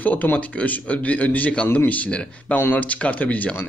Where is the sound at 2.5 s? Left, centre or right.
Left.